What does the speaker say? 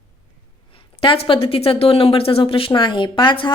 त्याच पद्धतीचा 2 नंबरचा जो प्रश्न आहे, 5 हा.